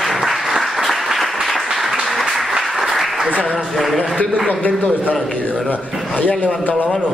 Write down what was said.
Muchas gracias, estoy muy contento de estar aquí, de verdad. Ahí han levantado la mano.